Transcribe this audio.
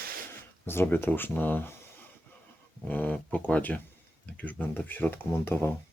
Zrobię to już na pokładzie, jak już będę w środku montował.